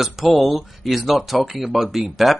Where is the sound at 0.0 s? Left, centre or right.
Centre.